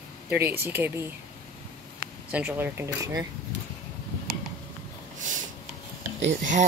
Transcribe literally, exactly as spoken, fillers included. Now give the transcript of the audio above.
thirty-eight C K B central air conditioner. It has.